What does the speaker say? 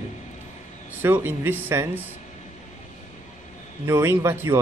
So in this sense, knowing that you are